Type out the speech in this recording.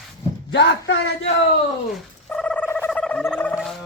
જાગતા રહેજો.